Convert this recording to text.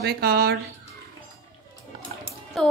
কর। তো।